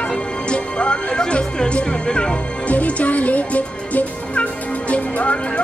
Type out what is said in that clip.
It's just a video.